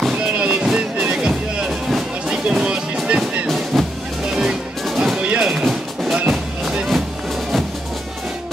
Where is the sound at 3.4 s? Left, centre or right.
Centre.